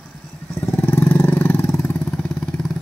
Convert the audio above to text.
(no speech)